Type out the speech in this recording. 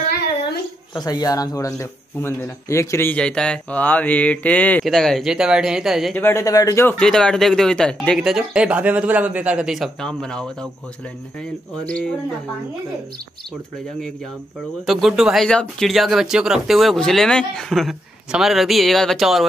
तो सही है, आराम से उड़न दो, घूमन देना। एक चिड़ैया जाता है, वाह बेटे कितना गए, जेता बैठे हैं, जो बैठो बैठो, जो जेता बैठो, देख दो इतना देखता जो। ए भाभी मत बोला, बेकार करते सब काम बनाओ, बताओ घोंसला इनने। अरे उड़ थोड़े जाएंगे, एक जाम पड़ोगे। तो गुड्डू भाई साहब चिड़िया के बच्चे को रखते हुए घोंसले में समारे रख दिए, एक बच्चा और।